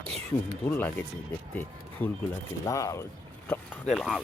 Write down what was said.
সুন্দর লাগে যে দেখতে ফুলগুলাকে, লাল টকটকে লাল।